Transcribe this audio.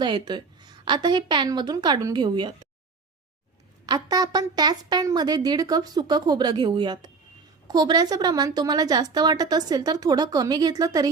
येतोय. आता हे पॅनमधून काढून घेऊयात. आता आपण त्याच पॅनमध्ये 1.5 कप सुकं खोबरं घेऊयात. खोबऱ्याचं प्रमाण तुम्हाला जास्त वाटत असेल तर थोडं कमी घेतलं तरी.